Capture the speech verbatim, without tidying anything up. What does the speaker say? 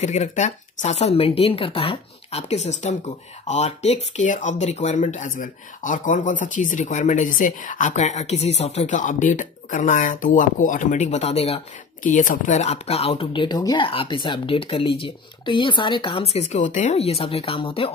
करके रखता है, साथ साथ मेंटेन करता है आपके सिस्टम को, और takes care of the requirement as well. और कौन कौन सा चीज़ रिक्वायरमेंट है, जैसे आपका किसी सॉफ्टवेयर का अपडेट करना है तो वो आपको ऑटोमेटिक बता देगा कि ये सॉफ्टवेयर आपका out of date हो गया है, आप इसे अपडेट कर लीजिए। तो ये सारे काम किसके होते हैं, ये सारे काम होते हैं।